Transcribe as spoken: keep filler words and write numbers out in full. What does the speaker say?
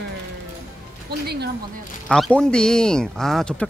본딩을 한번 해야 돼. 아, 본딩. 아, 접착.